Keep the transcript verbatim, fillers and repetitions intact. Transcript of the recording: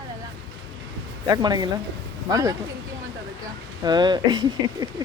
ಯಾಕೆ ಮಾಡಂಗಿಲ್ಲ? ಮಾಡಬೇಕು. ತಿಂತೀವಿ ಅಂತ ಅದಕ್ಕೆ.